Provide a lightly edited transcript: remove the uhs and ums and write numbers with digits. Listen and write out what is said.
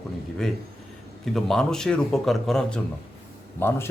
দিবে, কিন্তু মানুষের উপকার করার জন্য, মানুষের।